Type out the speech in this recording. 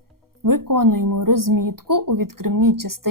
Виконуємо розмітку у відкривній частині.